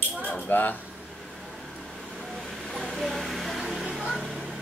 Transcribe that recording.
Ogah.